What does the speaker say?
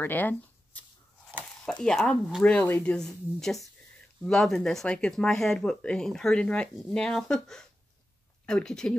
In. But yeah, I'm really just loving this. Like, if my head ain't hurting right now, I would continue.